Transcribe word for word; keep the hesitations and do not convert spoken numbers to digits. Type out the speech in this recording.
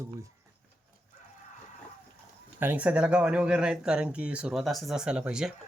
आणि सध्याला गव्हाणे वगैरे नाहीत, कारण की सुरुवात असंच असायला पाहिजे.